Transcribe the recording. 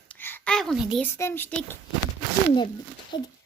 iPhone hediyesi demiştik. Şimdi.